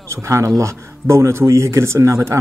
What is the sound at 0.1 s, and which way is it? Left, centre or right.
A man's voice, right.